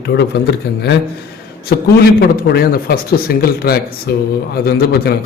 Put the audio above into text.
வந்திருக்காங்க. ஸோ கூலி படத்தோடைய அந்த first single track, so அது வந்து பார்த்தீங்கன்னா.